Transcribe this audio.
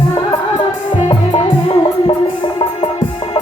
(no speech)